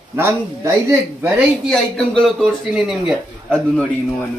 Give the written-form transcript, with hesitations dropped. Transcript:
ನಾನು direct variety ಐಟಮ್ಗಳು ತೋರಿಸ್ತೀನಿ ನಿಮಗೆ. ಅದು ನೋಡಿ, ಇನ್ನೂ ಒಂದು.